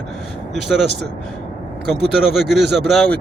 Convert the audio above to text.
Już teraz te komputerowe gry zabrały.